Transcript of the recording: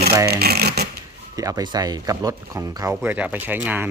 แรง ที่เอาไปใส่กับรถของเขาเพื่อจะเอาไปใช้งาน